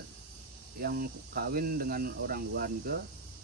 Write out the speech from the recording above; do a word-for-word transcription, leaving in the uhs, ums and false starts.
Yang kawin dengan orang luar nika.